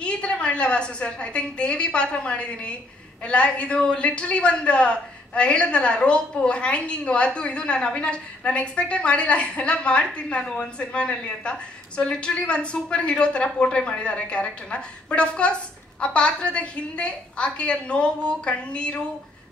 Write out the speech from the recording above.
ಈ ಥರ ಮಾಡಲ್ಲ ವಾಸು sir. I think ದೇವಿ ಪಾತ್ರ ಮಾಡಿದ್ದೀನಿ ಎಲ್ಲ. ಇದು ಲಿಟ್ರಲಿ ಒಂದು ಹೇಳದ್ನಲ್ಲ, ರೋಪು, ಹ್ಯಾಂಗಿಂಗು, ಅದು ಇದು. ನಾನು ಅವಿನಾಶ್, ನಾನು ಎಕ್ಸ್ಪೆಕ್ಟೇ ಮಾಡಿಲ್ಲ ಎಲ್ಲ ಮಾಡ್ತೀನಿ ನಾನು ಒಂದು ಸಿನಿಮಾನಲ್ಲಿ ಅಂತ. ಸೊ ಲಿಟ್ರಲಿ ಒಂದು ಸೂಪರ್ ಹೀರೋ ಥರ ಪೋರ್ಟ್ರೇ ಮಾಡಿದ್ದಾರೆ ಕ್ಯಾರೆಕ್ಟರ್ನ. But of course ಆ ಪಾತ್ರದ ಹಿಂದೆ ಆಕೆಯ ನೋವು, ಕಣ್ಣೀರು.